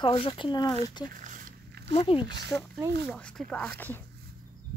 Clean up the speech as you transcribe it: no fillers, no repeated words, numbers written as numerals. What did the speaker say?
Cosa che non avete mai visto nei vostri parchi.